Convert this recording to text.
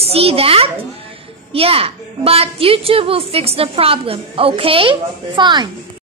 See that? Yeah, but YouTube will fix the problem, okay? Fine.